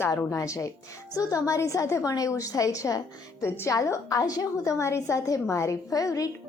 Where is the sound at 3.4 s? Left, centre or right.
Left.